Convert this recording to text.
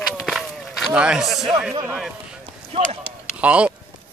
Nice，好。